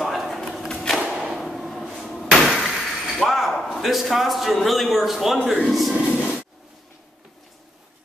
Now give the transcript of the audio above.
Wow, this costume really works wonders.